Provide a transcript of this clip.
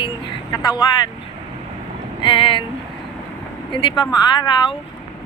Katawan. And hindi pa maaraw.